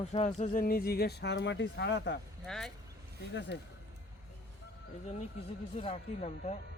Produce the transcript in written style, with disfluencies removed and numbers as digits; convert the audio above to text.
সমস্যা হচ্ছে যে নিজেকে সার মাটি ছাড়া তা। হ্যাঁ। ঠিক আছে, এই জন্য কিছু কিছু রাখিলাম তা।